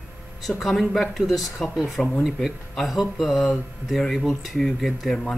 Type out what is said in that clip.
So coming back to this couple from Winnipeg, I hope they are able to get their money.